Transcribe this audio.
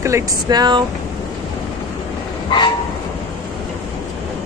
Escalators now.